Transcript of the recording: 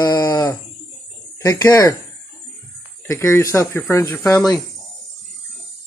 Take care. Take care of yourself, your friends, your family.